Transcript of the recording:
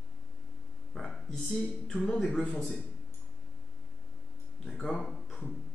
Voilà. Ici, tout le monde est bleu foncé. D'accord?